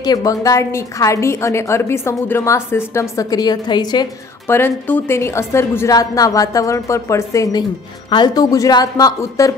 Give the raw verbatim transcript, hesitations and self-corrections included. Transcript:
કે બંગાળની ખાડી અને અરબી સમુદ્રમાં સિસ્ટમ સક્રિય થઈ છે, પરંતુ તેની અસર ગુજરાતના વાતાવરણ પર પડશે નહીં. હાલ તો ગુજરાતમાં ઉત્તર